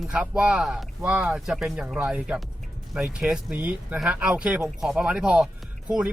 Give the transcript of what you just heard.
ครับว่าจะเป็นอย่างไรกับในเคสนี้นะฮะเอาโอเคผมขอประมาณนี้พอคู่นี้